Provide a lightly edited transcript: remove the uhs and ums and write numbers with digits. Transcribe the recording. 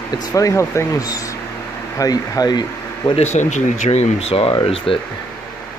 It's funny how things, what essentially dreams are is that.